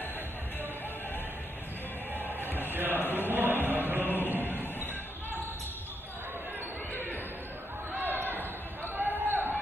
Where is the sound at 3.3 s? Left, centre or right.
Right.